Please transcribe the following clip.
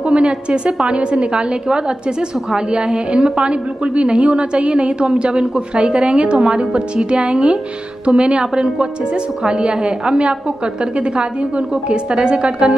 को मैंने अच्छे से पानी में से निकालने के बाद अच्छे से सुखा लिया है। इनमें पानी बिल्कुल भी नहीं होना चाहिए, नहीं तो हम जब इनको फ्राई करेंगे तो हमारे ऊपर छींटे आएंगे। तो मैंने यहाँ पर इनको अच्छे से सुखा लिया है। अब मैं आपको कट करके दिखा दी हूँ कि उनको किस तरह से कट करना।